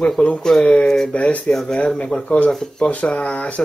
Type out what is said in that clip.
Qualunque bestia, verme, qualcosa che possa essere.